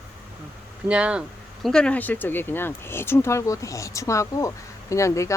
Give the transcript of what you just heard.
그냥 분갈이를 하실 적에 그냥 대충 털고 대충 하고 그냥 내가.